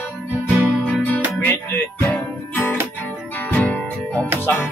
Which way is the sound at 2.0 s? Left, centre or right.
Left.